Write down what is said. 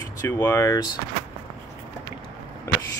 Two wires and a